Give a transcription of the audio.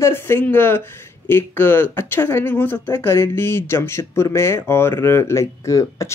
सिंह एक अच्छा साइनिंग हो सकता है, करेंटली जमशेदपुर में है और लाइक अच्छा।